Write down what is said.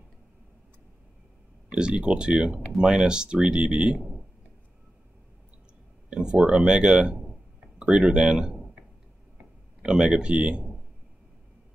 is equal to minus 3 dB. And for omega greater than omega p,